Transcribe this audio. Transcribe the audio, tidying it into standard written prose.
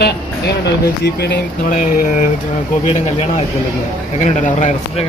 എങ്ങനെയുണ്ടായിരുന്നു ജിപിയുടെയും നമ്മുടെ ഗോപിയുടെയും കല്യാണമായിരുന്നല്ലോ? എങ്ങനെയുണ്ടായിരുന്നു അവരുടെ റിസപ്ഷൻ?